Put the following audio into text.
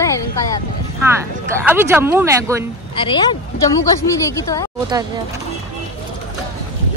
हाँ अभी जम्मू में गुन। अरे यार जम्मू कश्मीर एक ही तो है। उतर।